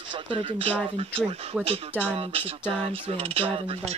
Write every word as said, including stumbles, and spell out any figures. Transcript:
But I can drive and drink, whether diamonds or dimes, yeah, I'm driving like.